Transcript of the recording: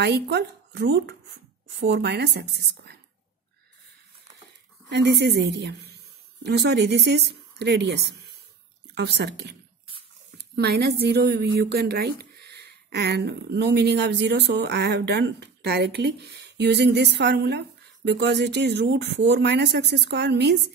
Y equal root 4 minus x square, and this is area, sorry, this is radius of circle. Minus 0 you can write, and no meaning of 0, so I have done directly using this formula, because it is root 4 minus x square means.